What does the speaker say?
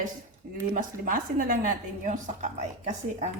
Limas-limasin na lang natin yung sa kamay kasi ang